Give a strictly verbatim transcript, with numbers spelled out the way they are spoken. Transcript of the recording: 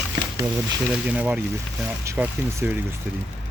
Şurada bir şeyler gene var gibi. Ben çıkartayım da size öyle göstereyim.